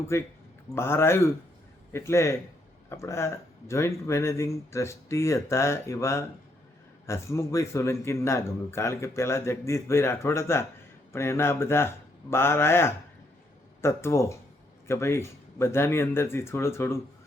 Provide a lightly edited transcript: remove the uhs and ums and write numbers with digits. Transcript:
કંઈક બહાર આવ્યું એટલે આપણા joint managing trustee હતા એવા હસમુખભાઈ સોલંકીને ના ગમ્યું, કારણ કે પહેલાં જગદીશભાઈ રાઠોડ હતા, પણ એના બધા બહાર આવ્યા તત્વો કે ભાઈ બધાની અંદરથી થોડું થોડું.